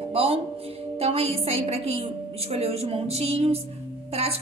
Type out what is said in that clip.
Bom? Então é isso aí para quem escolheu os montinhos.